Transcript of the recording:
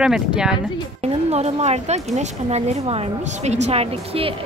Göremedik yani. Aynanın oralarda güneş panelleri varmış ve içerideki